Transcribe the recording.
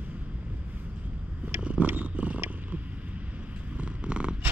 (no speech)